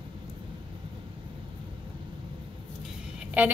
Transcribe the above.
And